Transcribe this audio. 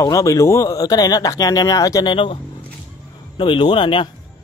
Nó bị lũ, cái này nó đặt nha anh em nha, ở trên đây nó bị lũ nè anh em.